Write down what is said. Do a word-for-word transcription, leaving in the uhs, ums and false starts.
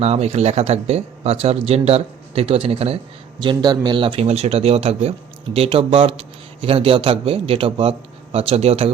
নাম এখানে লেখা থাকবে। বাচ্চার জেন্ডার দেখতে পাচ্ছেন এখানে, জেন্ডার মেল না ফিমেল সেটা দেওয়া থাকবে। Date of birth এখানে দেওয়া থাকবে, date of birth বাচ্চা দেওয়া থাকবে।